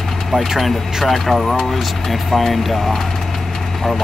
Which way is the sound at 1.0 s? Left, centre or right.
Centre.